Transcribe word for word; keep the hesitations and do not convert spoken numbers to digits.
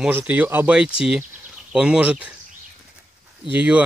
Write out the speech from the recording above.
Может ее обойти, он может ее.